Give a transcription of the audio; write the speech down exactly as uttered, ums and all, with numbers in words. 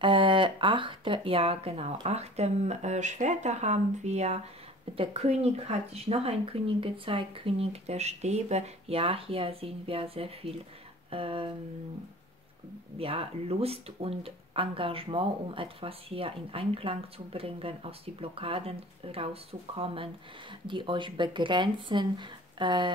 Äh, achte, ja genau, achte äh, Schwerter haben wir. Der König hat sich noch ein König gezeigt, König der Stäbe. Ja, hier sehen wir sehr viel ähm, ja, Lust und Engagement, um etwas hier in Einklang zu bringen, aus den Blockaden rauszukommen, die euch begrenzen. Äh,